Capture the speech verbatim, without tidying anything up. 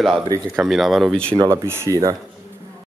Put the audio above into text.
Ladri che camminavano vicino alla piscina.